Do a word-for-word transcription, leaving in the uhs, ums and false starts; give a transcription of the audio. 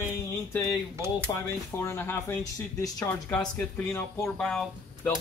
Intake, bowl five inch, four and a half inch, seat discharge gasket, clean up port valve. The